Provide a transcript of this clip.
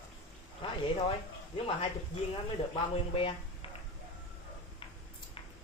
Đó, vậy thôi. Nếu mà 20 viên á mới được 30 ampere.